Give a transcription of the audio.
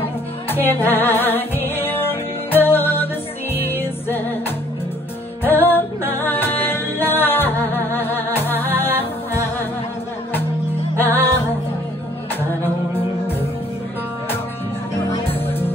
Can I handle the season of my life? I don't know.